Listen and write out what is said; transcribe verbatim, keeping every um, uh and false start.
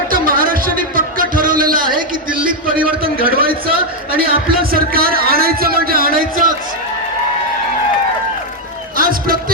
वाटतं महाराष्ट्राने पक्क ठरवलेलं आहे की दिल्लीत परिवर्तन घडवायचं आणि आपलं सरकार आणायचं म्हणजे आणायचंच. आज प्रत्येक.